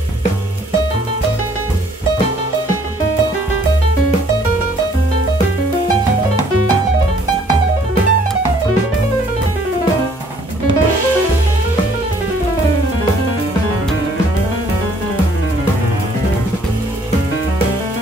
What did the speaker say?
(no speech)